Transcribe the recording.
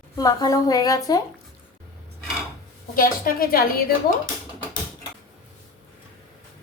মাখানো হয়ে গেছে। গ্যাসটাকে জ্বালিয়ে দেব।